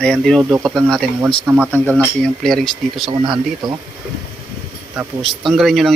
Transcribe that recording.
Ayan, dinudukot lang natin. Once na matanggal natin yung flarings dito sa unahan dito, tapos tanggalin nyo lang.